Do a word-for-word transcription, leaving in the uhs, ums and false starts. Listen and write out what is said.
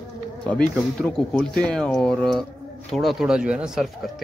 तो अभी कबूतरों को खोलते हैं और थोड़ा थोड़ा जो है ना सर्व करते हैं।